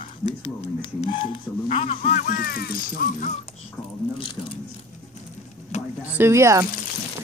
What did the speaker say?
This rolling machine shapes aluminum sheets into tapered cylinders called nose cones. So yeah.